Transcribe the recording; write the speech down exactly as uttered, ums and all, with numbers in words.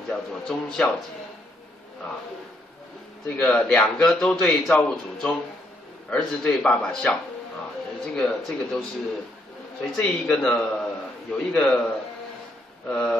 叫做忠孝节，啊，这个两个都对造物主忠，儿子对爸爸孝，啊，所以这个这个都是，所以这一个呢，有一个呃。